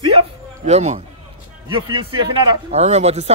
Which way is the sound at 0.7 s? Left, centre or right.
Right.